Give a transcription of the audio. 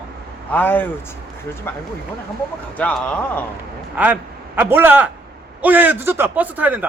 아유, 참, 그러지 말고 이번에 한 번만 가자. 아, 몰라. 야, 늦었다. 버스 타야 된다.